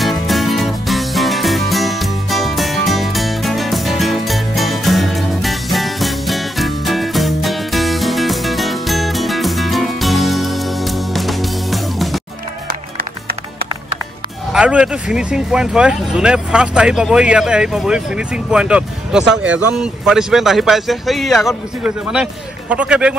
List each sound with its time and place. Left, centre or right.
0.0 s music: centre
14.5 s speech: centre